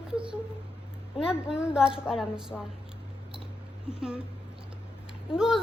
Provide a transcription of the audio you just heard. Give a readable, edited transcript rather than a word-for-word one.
Ve bunun daha çok aroması var. Bu.